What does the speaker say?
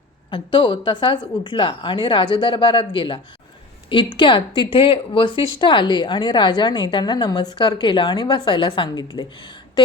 तो तसाच उठला आणि राजदरबारात गेला. इतक्यात तिथे वसिष्ठ आले आणि राजाने त्यांना नमस्कार केला आणि बसायला सांगितले.